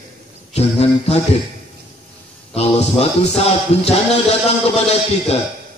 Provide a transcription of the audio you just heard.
Jangan kaget kalau suatu saat bencana datang kepada kita.